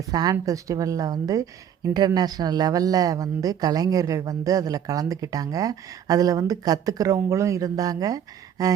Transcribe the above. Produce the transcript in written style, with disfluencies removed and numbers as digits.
Sand ஃபெஸ்டிவலில் வந்து international லெவலில் வந்து கலைஞர்கள் வந்து அதில் கலந்துக்கிட்டாங்க. அதில் வந்து கற்றுக்கிறவங்களும் இருந்தாங்க.